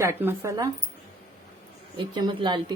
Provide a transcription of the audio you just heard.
चाट मसाला, 1 चमच लाल.